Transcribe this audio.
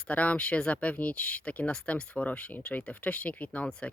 Starałam się zapewnić takie następstwo roślin, czyli te wcześniej kwitnące,